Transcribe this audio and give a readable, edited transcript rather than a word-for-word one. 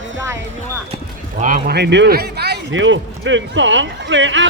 วางมาให้นิว นิว1-2 layup.